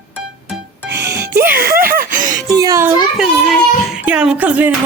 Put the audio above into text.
Ya bu kız benim.